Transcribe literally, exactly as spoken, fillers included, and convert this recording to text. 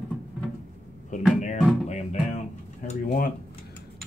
Put them in there, lay them down, however you want.